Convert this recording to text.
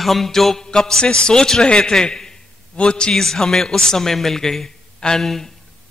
हम जो कब से सोच रहे थे वो चीज हमें उस समय मिल गई। एंड।